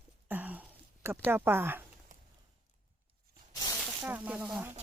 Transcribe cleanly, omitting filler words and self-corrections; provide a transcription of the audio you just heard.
กับเจ้าป่า ตะกร้ามาแล้วค่ะ